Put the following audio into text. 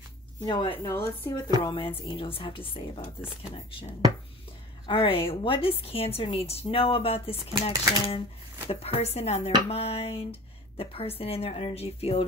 You know what? No, let's see what the romance angels have to say about this connection. All right, what does Cancer need to know about this connection? The person on their mind, the person in their energy field.